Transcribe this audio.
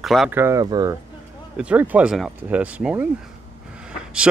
Cloud cover. It's very pleasant out this morning.